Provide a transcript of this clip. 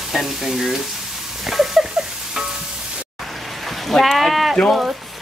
10 fingers. Like, I don't